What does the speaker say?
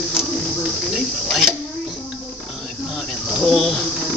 Take my light. I'm not in the hole.